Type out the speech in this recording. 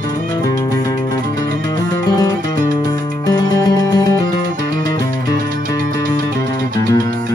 (no speech)